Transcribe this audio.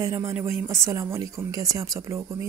रहमान रहीम। अस्सलाम वालेकुम। कैसे हैं आप सब लोग? उम्मीद।